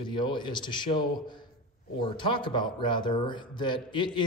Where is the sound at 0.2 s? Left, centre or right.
Centre.